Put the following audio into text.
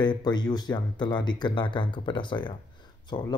Pay per use yang telah dikenakan kepada saya. So,